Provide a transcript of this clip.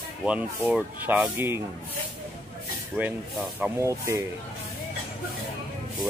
1/4 saging, 50, kamote.